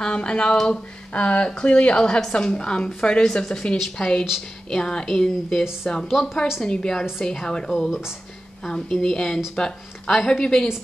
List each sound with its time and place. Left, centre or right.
0.0 s speech: centre
6.0 s speech: centre
6.6 s speech: centre
7.7 s speech: centre
8.6 s speech: centre